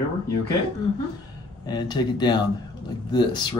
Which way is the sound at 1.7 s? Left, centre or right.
Centre.